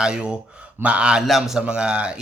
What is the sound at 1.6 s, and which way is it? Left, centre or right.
Speech, centre.